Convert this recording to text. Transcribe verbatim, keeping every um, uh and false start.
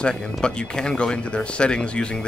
Second, but you can go into their settings using